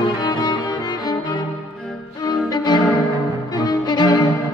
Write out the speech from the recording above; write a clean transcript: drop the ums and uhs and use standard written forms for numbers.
(no speech)